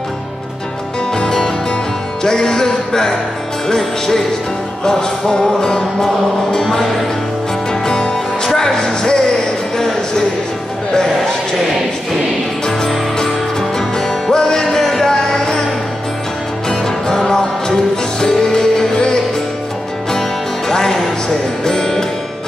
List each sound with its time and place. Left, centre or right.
1.1 s music: centre
9.8 s a sound: centre
13.2 s music: centre
16.6 s music: centre